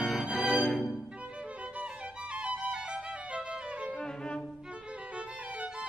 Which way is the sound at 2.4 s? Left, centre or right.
Right.